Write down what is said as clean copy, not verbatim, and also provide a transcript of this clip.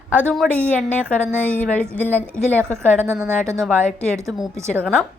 അതും കൂടി ഈ എണ്ണയിൽ കിടന്ന് ഇതിലൊക്കെ കിടന്ന് നന്നായിട്ടൊന്ന് വഴറ്റിയെടുത്ത് മൂപ്പിച്ചെടുക്കണം.